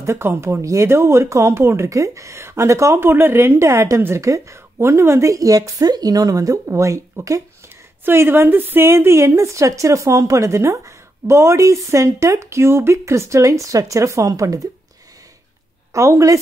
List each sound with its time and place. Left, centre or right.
0.0 s a woman's voice: right
3.0 s a woman's voice: right
8.0 s a woman's voice: right
15.9 s a woman's voice: right